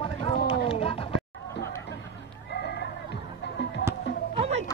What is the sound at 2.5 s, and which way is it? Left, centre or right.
Chicken, left.